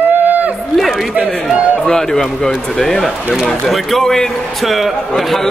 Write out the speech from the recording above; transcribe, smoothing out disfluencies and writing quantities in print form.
It's lit, what are you telling me? I've no idea where I'm going today, innit? We're going to the